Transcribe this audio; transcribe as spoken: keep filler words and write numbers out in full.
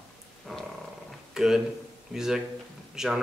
Uh, good music genre.